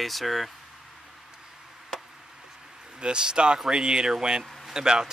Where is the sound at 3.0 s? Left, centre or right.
Right.